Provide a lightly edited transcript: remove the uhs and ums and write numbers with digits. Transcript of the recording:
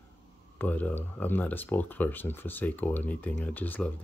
But I'm not a spokesperson for Seiko or anything. I just love